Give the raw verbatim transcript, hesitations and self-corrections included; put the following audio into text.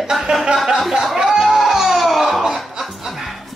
Oh!